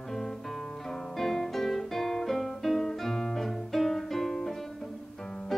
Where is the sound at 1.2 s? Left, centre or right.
Centre.